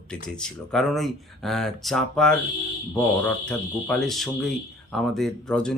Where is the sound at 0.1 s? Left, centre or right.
Centre.